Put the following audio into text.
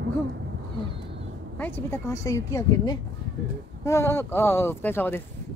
はい、ちびたくん、明日雪やけんね。ああ、お疲れ様です。